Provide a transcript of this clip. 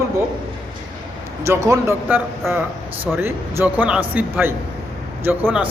বলবো, যখন আসিফ ভাই।